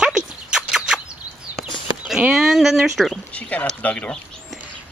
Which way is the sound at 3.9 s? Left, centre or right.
Centre.